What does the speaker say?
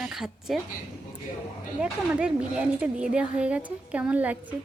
খাচ্ছে। দেখো আমাদের বিরিয়ানিটা দিয়ে দেওয়া হয়ে গেছে, কেমন লাগছে।